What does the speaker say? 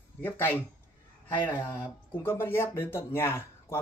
Ghép cành hay là cung cấp mắt ghép đến tận nhà qua.